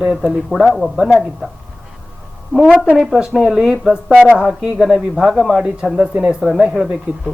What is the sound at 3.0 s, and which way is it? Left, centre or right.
Speech, centre.